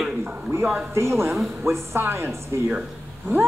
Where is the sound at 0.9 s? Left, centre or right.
Right.